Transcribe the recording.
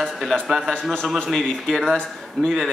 En las plazas no somos ni de izquierdas ni de